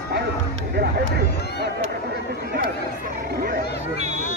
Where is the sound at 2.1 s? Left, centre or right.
Right.